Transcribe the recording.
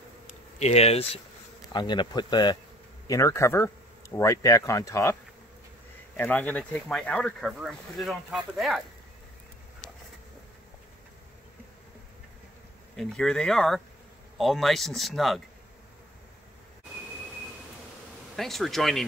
Is I'm going to put the inner cover right back on top, and I'm going to take my outer cover and put it on top of that. And here they are, all nice and snug. Thanks for joining